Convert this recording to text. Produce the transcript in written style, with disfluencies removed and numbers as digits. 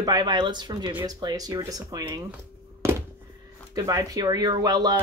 Goodbye, Violets from Juvia's Place. You were disappointing. Goodbye, Pure. You were well loved.